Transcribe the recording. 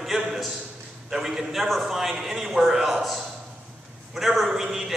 Forgiveness that we can never find anywhere else. Whenever we need to